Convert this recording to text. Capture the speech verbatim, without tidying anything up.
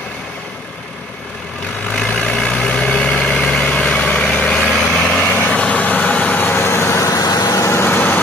(no speech)